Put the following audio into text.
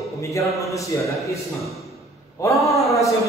pemikiran manusia dan isme. Orang-orang rasional.